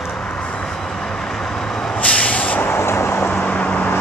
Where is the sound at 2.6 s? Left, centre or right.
Left.